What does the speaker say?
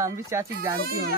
हम भी चाची जानती हूँ।